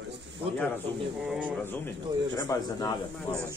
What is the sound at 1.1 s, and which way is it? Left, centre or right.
Speech, centre.